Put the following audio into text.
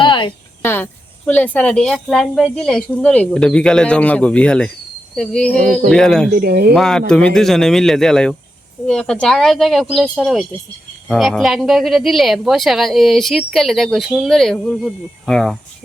হ্যাঁ, ফুলের চারা দিয়ে এক লাইন বাই দিলে সুন্দর হইব। এটা বিকালে দম লাগবো, বিহালে। তো বিহালে মা তুমি দুজনে মিললে দেলাইও। জায়গায় জায়গায় ফুলের চারা হইতেছে। এক লাইন বাই করে দিলে বর্ষাকাল শীতকালে দেখবো সুন্দর ফুল ফুটবো। হ্যাঁ।